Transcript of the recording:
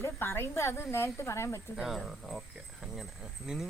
പറയുമ്പോ അത് നേരിട്ട് പറയാൻ പറ്റില്ല. ഓക്കെ, അങ്ങനെ. നീ.